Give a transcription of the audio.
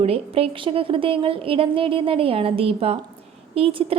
പ്രേക്ഷക ഹൃദയങ്ങളിൽ ഇടം നേടിയ നടിയാണ് ദീപ. ഈ ചിത്ര.